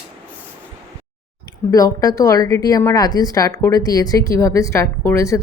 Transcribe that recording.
ব্লগটা তো অলরেডি আমার আদি স্টার্ট করে দিয়েছে, কিভাবে স্টার্ট করেছে।